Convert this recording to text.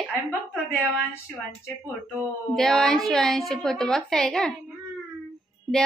आम्ही बघतो Devansh शिवांचे photo. Devansh शिवांशचे photo बघताय का?